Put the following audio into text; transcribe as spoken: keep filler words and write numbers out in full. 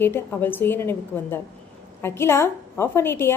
கேட்டு அவள் சுயநினைவுக்கு வந்தாள். அகிலா, ஆஃப் பண்ணிட்டியா?